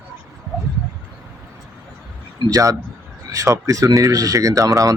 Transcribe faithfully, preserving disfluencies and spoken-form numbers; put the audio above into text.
জাত সব কিছু নির্বিশেষে কিন্তু আমরা আমাদের।